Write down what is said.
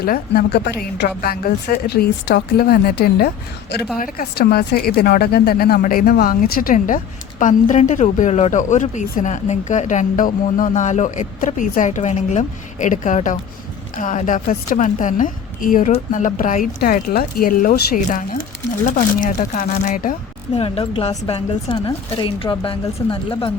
നമുക്കിപ്പോൾ rain drop bangles റീസ്റ്റോക്കിൽ വന്നിട്ടുണ്ട്. ഒരുപാട് കസ്റ്റമേഴ്സ് ഇതിനോടകം തന്നെ നമ്മുടെ നിന്ന് വാങ്ങിച്ചിട്ടുണ്ട്. 12 രൂപയുള്ളൂ കേട്ടോ ഒരു പീസിന്. നിങ്ങൾക്ക് രണ്ടോ മൂന്നോ നാലോ എത്ര പീസായിട്ട് വേണമെങ്കിലും എടുക്കാം കേട്ടോ. ഇതാ ഫസ്റ്റ് വൺ തന്നെ ഈ ഒരു നല്ല ബ്രൈറ്റ് ആയിട്ടുള്ള യെല്ലോ ഷെയ്ഡാണ്. നല്ല ഭംഗിയായിട്ടോ കാണാനായിട്ട്. ഇത് കണ്ടോ, ഗ്ലാസ് ബാംഗിൾസ് ആണ്. Rain drop bangles നല്ല ഭംഗി.